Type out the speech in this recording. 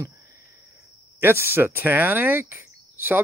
It's satanic.